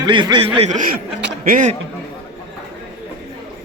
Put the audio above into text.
Please, please, please.